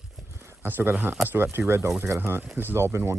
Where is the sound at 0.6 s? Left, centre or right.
Right.